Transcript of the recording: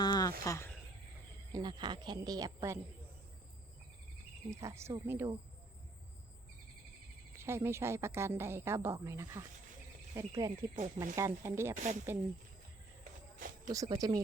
ากค่ะ นี่นะคะ Candy Apple นี่ค่ะซูมให้ดู ใช่ไม่ใช่ประการใดก็บอกหน่อยนะคะ เพื่อนๆที่ปลูกเหมือนกัน Candy Apple เป็น รู้สึกว่าจะมี